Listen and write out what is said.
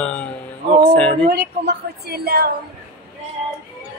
الوقت هذه. نوريكم اخوتي.